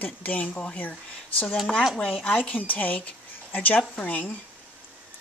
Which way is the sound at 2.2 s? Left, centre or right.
Left.